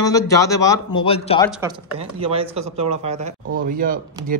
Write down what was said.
मतलब ज़्यादा बार mobile charge कर सकते हैं, ये भाई इसका सबसे बड़ा फायदा है। और भैया ये।